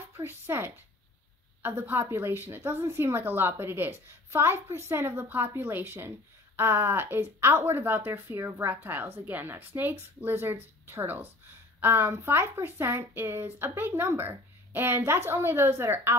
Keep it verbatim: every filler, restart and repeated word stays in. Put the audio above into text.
Percent of the population, it doesn't seem like a lot, but it is. five percent of the population uh, is outward about their fear of reptiles. Again, that's snakes, lizards, turtles. Um, five percent is a big number, and that's only those that are out.